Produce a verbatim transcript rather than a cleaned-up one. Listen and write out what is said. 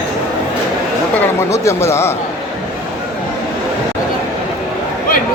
முட்டை கடம்பா நூற்றி ஐம்பதா?